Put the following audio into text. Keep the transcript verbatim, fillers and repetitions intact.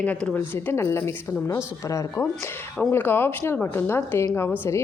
தேங்காய் துருவல் சேர்த்து நல்லா மிக்ஸ் பண்ணோம்னா சூப்பராக இருக்கும். உங்களுக்கு ஆப்ஷனல் மட்டும்தான், தேங்காவும் சரி.